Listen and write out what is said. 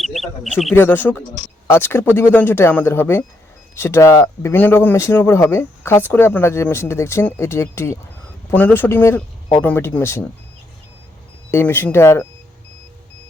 সুপ্রিয় দর্শক, আজকের প্রতিবেদন যেটা আমাদের হবে সেটা বিভিন্ন রকম মেশিনের উপর হবে। খাস করে আপনারা যে মেশিনটা দেখছেন এটি একটি 1500 ডিমের অটোমেটিক মেশিন। এই মেশিনটার